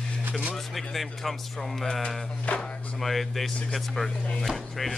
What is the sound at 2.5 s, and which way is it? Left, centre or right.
Speech, left.